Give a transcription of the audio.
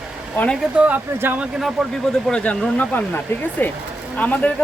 অনেকে তো আপনি জামা কেনার পর বিপদে পড়ে যান, রন্না পান না, ঠিক আছে? আমাদের।